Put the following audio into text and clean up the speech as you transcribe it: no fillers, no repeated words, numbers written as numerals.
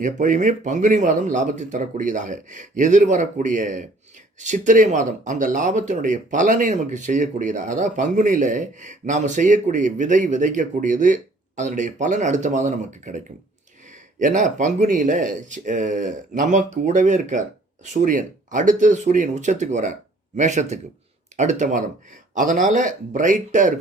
எப்பயுமே பங்குனி மாதம் லாபத்தை தரக்கூடியதாக, எதிர்வரக்கூடிய சித்திரை மாதம் அந்த லாபத்தினுடைய பலனை நமக்கு செய்யக்கூடியதாக. அதாவது பங்குனியில் நாம் செய்யக்கூடிய விதை விதைக்கக்கூடியது அதனுடைய பலன் அடுத்த மாதம் நமக்கு கிடைக்கும். ஏன்னா பங்குனியில் நமக்கு கூடவே இருக்கார் சூரியன். அடுத்தது சூரியன் உச்சத்துக்கு வரார் மேஷத்துக்கு அடுத்த மாதம். அதனால் பிரைட்டாக இருக்கும்.